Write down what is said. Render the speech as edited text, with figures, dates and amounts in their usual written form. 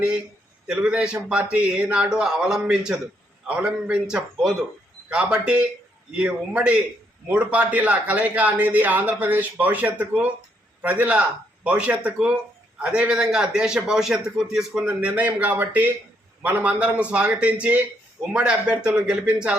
Telugu Desam party ఏనాడు అవలంబించదు, అవలంబించబోదు. కాబట్టి ఈ ఉమ్మడి మూడు పార్టీల కలయిక అనేది ఆంధ్రప్రదేశ్ భవిష్యత్తుకు, ప్రజల భవిష్యత్తుకు, అదేవిధంగా దేశ భవిష్యత్తుకు తీసుకున్న నిర్ణయం. కాబట్టి మనం అందరం స్వాగతించి ఉమ్మడి అభ్యర్థులను గెలిపించాలి.